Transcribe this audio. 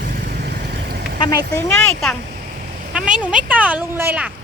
ทำไมซื้อง่ายจัง ทำไมหนูไม่ต่อลุงเลยล่ะ?